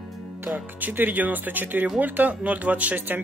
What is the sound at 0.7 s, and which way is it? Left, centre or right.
Speech, right.